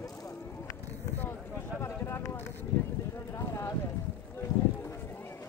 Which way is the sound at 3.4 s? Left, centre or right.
Left.